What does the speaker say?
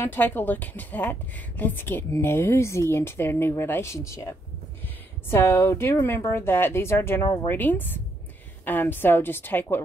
Take a look into that. Let's get nosy into their new relationship. So do remember that these are general readings. So just take what